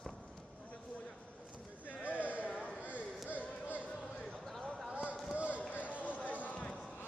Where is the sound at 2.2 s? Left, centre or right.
Right.